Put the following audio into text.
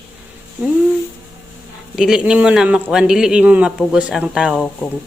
Dili nimo na makuan, dili nimo mapugos ang tao kung.